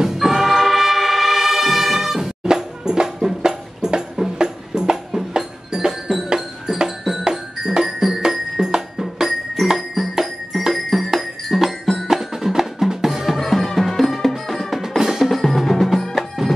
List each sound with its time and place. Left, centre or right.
0.0 s music: centre
0.5 s music: centre
2.4 s music: right
7.2 s marimba: right
7.8 s music: centre
12.1 s music: centre
13.4 s music: centre
14.8 s percussion: centre
15.2 s percussion: centre
16.4 s bagpipes: centre